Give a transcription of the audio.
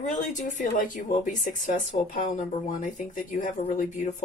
I really do feel like you will be successful, pile number one. I think that you have a really beautiful